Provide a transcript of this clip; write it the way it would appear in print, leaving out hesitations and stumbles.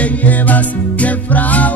Llevas defraudado.